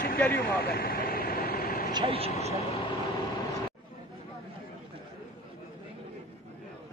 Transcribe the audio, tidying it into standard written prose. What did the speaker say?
Şimdi geliyorum abi. Çay içeyim.